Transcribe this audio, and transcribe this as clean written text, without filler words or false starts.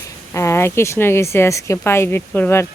কৃষ্ণ গেছে আজকে প্রাইভেট পড়বার।